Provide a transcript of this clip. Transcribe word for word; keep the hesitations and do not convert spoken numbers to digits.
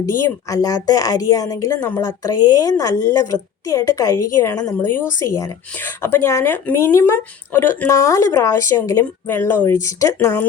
പൊടിയും അല്ലാത്ത അരിയാണെങ്കിലും നമ്മൾ അത്രയും നല്ല വൃത്തിയായിട്ട് കഴുകി വേണം നമ്മൾ യൂസ് ചെയ്യാൻ. അപ്പോൾ ഞാൻ മിനിമം ഒരു നാല് പ്രാവശ്യമെങ്കിലും വെള്ളം ഒഴിച്ചിട്ട്.